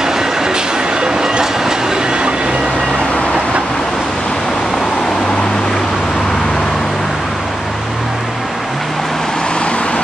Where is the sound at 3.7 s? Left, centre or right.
Centre.